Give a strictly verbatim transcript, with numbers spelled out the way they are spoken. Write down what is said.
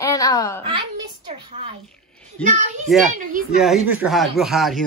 And uh, I'm Mister Hyde. You, No, he's yeah, Xander. He's yeah, he's Mister Hyde. We'll hide him.